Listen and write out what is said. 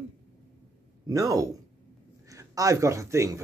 No. I've got a thing for